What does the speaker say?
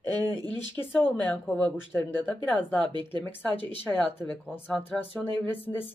İlişkisi olmayan kova burçlarında da biraz daha beklemek, sadece iş hayatı ve konsantrasyon evresindesiniz.